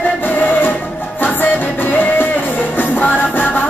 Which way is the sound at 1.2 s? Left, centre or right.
Left.